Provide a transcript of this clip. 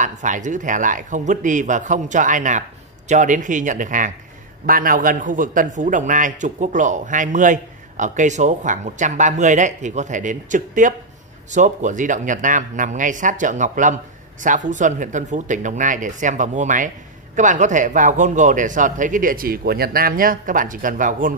Bạn phải giữ thẻ lại, không vứt đi và không cho ai nạp cho đến khi nhận được hàng. Bạn nào gần khu vực Tân Phú, Đồng Nai, trục quốc lộ 20 ở cây số khoảng 130 đấy thì có thể đến trực tiếp shop của Di động Nhật Nam nằm ngay sát chợ Ngọc Lâm, xã Phú Xuân, huyện Tân Phú, tỉnh Đồng Nai để xem và mua máy. Các bạn có thể vào Google để search thấy cái địa chỉ của Nhật Nam nhé. Các bạn chỉ cần vào Google.